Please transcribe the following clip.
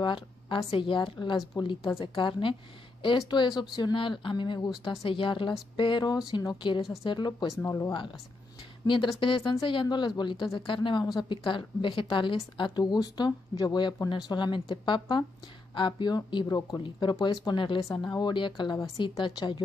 A sellar las bolitas de carne. Esto es opcional, a mí me gusta sellarlas, pero si no quieres hacerlo, pues no lo hagas. Mientras que se están sellando las bolitas de carne, vamos a picar vegetales a tu gusto. Yo voy a poner solamente papa, apio y brócoli, pero puedes ponerle zanahoria, calabacita, chayote.